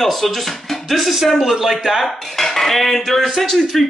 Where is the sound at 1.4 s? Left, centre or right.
Centre.